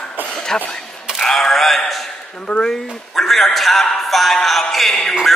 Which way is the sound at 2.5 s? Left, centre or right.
Centre.